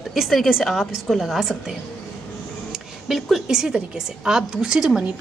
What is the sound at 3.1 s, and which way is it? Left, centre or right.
A woman's voice, centre.